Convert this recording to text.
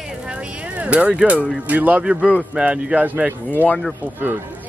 How are you? Very good. We love your booth, man. You guys make wonderful food.